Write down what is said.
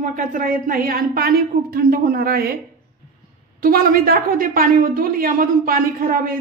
कचरा येत नाही आणि पाणी खूप थंड होणार आहे. तुम्हाला मी दाखवते पाणी ओतून, यामधून पाणी खराब.